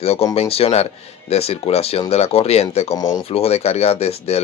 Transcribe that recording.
Convencional de circulación de la corriente como un flujo de carga desde el